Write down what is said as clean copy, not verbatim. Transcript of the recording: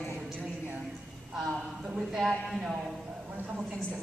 What we're doing here. But with that, you know, one couple things that